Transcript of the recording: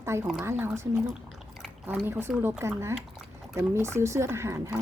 ไตยของบ้านเราใช่ไหมลูก ตอนนี้เขาสู้รบกันนะแต่มีซื้อเสื้อทหารให้